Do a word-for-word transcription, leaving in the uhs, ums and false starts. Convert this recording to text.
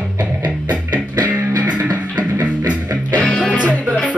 Let me tell you about